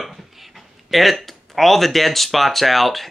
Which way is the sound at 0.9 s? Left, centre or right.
Centre.